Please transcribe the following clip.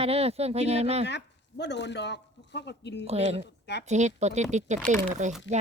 เด้อส่วนพ่อใหญ่มา กินแล้วก็กลับบ่โดนดอกเขาก็กิน ข่อย แล้วก็กลับ สิเฮ็ดปอเตติดกระติ่งแล้วก็